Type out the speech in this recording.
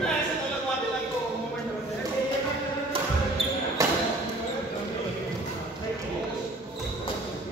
ऐसे तो लगवा देना तो मोमेंट बन जाएगा।